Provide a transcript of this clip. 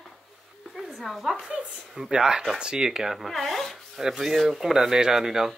Dit is nou een bakfiets. Ja, dat zie ik, ja. Maar Ja, hè? Hoe kom je daar ineens aan nu dan?